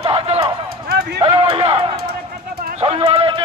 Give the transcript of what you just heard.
बाहर चलो। हेलो भैया, सभी वाले।